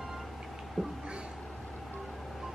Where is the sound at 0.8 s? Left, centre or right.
Centre.